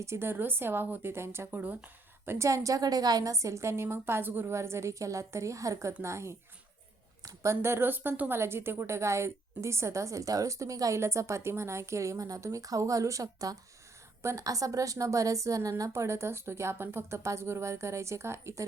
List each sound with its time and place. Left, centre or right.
0.0 s speech: right
1.5 s speech: right
2.2 s a woman's voice: right
4.5 s a woman's voice: right
7.4 s speech: right
8.3 s a woman's voice: right
14.2 s a woman's voice: right